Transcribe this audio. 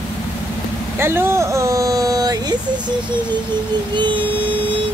Kaluoy.